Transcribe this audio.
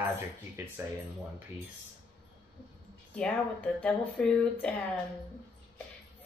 Magic, you could say, in One Piece. Yeah, with the devil fruit and.